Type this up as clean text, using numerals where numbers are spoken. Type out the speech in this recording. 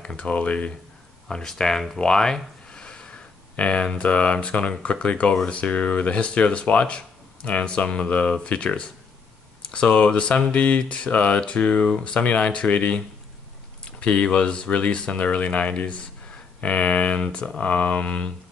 I can totally understand why. And I'm just going to quickly go over through the history of this watch and some of the features. So the 79-280P was released in the early 90s, and